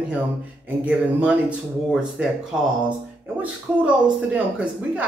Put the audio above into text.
Him and giving money towards that cause, and which kudos to them, because we got